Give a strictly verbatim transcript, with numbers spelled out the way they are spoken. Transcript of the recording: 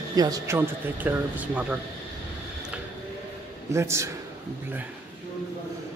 He asked John to take care of his mother. Let's bless.